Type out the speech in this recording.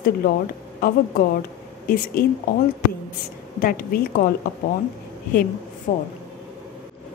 The Lord our God is in all things that we call upon him for.